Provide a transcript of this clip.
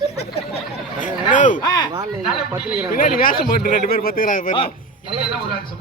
Hello. என்னால முடியல. பின்னாடி வேஷம் போட்டு ரெண்டு பேர் பத்துக்கிறாங்க பாரு. எனக்கு என்ன ஒரு ஆள்.